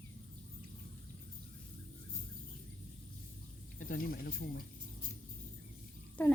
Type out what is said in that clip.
ไอตัวนี้เหมือนไอ้ลูกทุ่งไหม ตัวไหน